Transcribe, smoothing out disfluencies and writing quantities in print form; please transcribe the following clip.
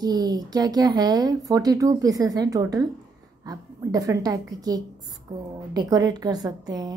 कि क्या क्या है। 42 पीसेस हैं टोटल। आप डिफरेंट टाइप के केक्स को डेकोरेट कर सकते हैं।